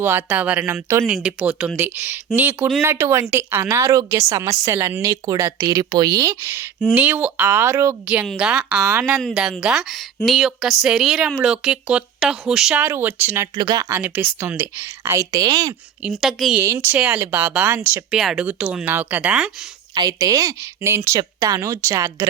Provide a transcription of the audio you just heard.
వాతావరణంతో నిండిపోతుంది. నీకున్నటువంటి అనారోగ్య సమస్యలన్నీ కూడా తీరిపోయి నీవు ఆరోగ్యంగా ఆనందంగా నీ యొక్క శరీరంలోకి కొత్త హుషారు వచ్చినట్లుగా అనిపిస్తుంది. అయితే ఇంతకీ ఏం చేయాలి బాబా అని చెప్పి అడుగుతూ ఉన్నావు కదా. అయితే నేను చెప్తాను, జాగ్రత్త.